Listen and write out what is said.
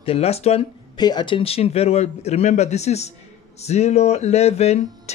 The last one, pay attention very well. Remember, this is 0, 11,